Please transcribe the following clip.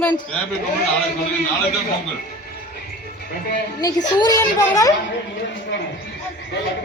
இன்னைக்கு சூரியன் பொங்கல்.